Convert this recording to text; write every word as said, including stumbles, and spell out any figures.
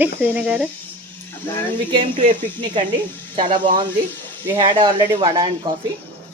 Srinu గారు. We came to a picnic అండి, చాలా బాగుంది. We had already vada and coffee.